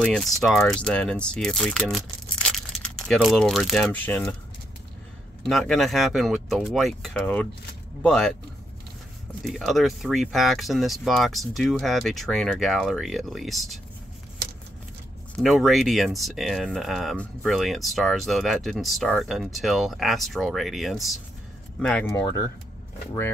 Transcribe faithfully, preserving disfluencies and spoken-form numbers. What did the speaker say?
Brilliant Stars then and see if we can get a little redemption. Not gonna happen with the white code, but the other three packs in this box do have a trainer gallery at least. No Radiance in um, Brilliant Stars, though. That didn't start until Astral Radiance. Magmortar, rare.